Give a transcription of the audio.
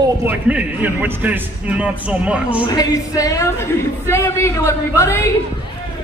Old like me, in which case, not so much. Oh, hey, Sam! It's Sam Eagle, everybody!